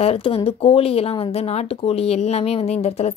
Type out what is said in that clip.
அடுத்து வந்து கோழியெல்லாம் வந்து நாட்டுக்கோழி எல்லாமே வந்து இந்த இடத்துல.